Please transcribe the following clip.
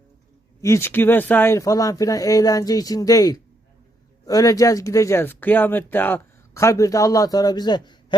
İçki vesaire falan filan eğlence için değil. Öleceğiz gideceğiz. Kıyamette, kabirde Allah Teala bize.